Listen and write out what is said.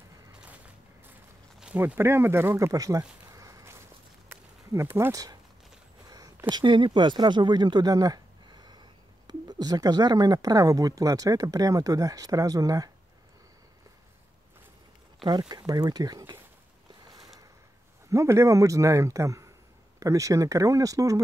Вот прямо дорога пошла на плац. Точнее, не плац. Сразу выйдем туда за казармой, направо будет плац. А это прямо туда, сразу на парк боевой техники. Но влево мы знаем, там помещение караульной службы.